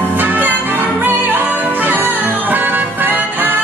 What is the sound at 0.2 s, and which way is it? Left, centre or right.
Music, right.